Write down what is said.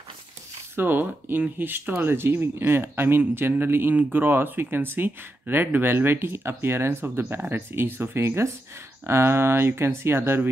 So in histology, I mean generally in gross, we can see red velvety appearance of the Barrett's esophagus. You can see other